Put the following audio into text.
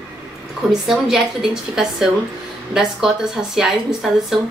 Comissão de Heteroidentificação das Cotas Raciais no Estado de São